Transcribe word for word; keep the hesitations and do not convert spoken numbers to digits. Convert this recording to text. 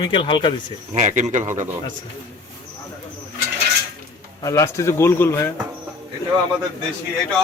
Chemical হালকা দিছে। হ্যাঁ, কেমিক্যাল হালকা দেওয়া। আচ্ছা, আর লাস্টে যে গোল গোল ভাইয়া? এটাও আমাদের দেশি, এটা।